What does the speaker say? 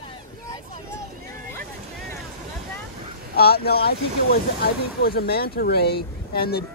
No, I think it was a manta ray, and the